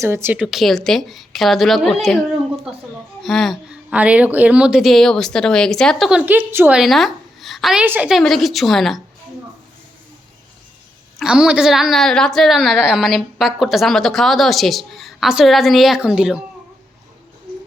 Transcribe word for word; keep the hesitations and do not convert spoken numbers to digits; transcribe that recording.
হচ্ছে একটু খেলতে, খেলাধুলা করতে। হ্যাঁ, আর এরকম এর মধ্যে দিয়ে এই অবস্থাটা হয়ে গেছে। এতক্ষণ কিচ্ছু হয় না, আর এই টাইমে তো কিচ্ছু হয় না। আম্মু হইতেছে রান্না, রাত্রে রান্না মানে পাক করতেছে, আমরা তো খাওয়া দাওয়া শেষ, আসলে রাজনী এখন দিল।